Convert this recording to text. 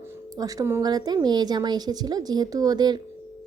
অষ্টমঙ্গলাতে মেয়ে জামাই এসেছিলো, যেহেতু ওদের।